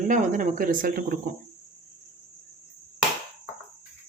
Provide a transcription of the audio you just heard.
வந்து நமக்கு ரிசல்ட்டு கொடுக்கும்.